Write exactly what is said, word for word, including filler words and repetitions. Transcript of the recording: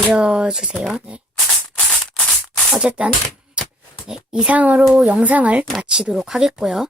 알려주세요. 네. 어쨌든 네, 이상으로 영상을 마치도록 하겠고요.